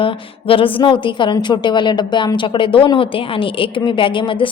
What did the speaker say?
गरज नव्हती, कारण छोटेवाले डबे आमच्याकडे दोन होते आणि एक मी बॅगेमध्ये.